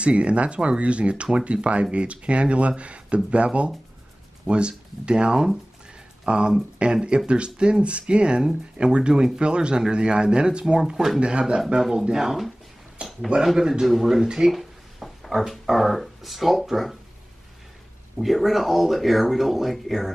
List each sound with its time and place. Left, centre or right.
0.0 s speech: right; by 12.5 s centre
13.0 s a sound: centre
13.6 s speech: centre
14.5 s a sound: centre
15.4 s speech: centre
18.1 s speech: centre